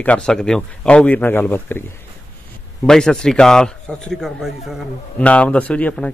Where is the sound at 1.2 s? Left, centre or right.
Left.